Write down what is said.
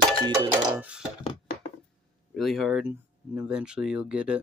Beat it off really hard, and eventually you'll get it.